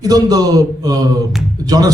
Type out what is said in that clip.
ಇದೊಂದು ಜಾನರ್.